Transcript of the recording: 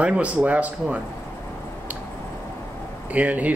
Mine was the last one. And he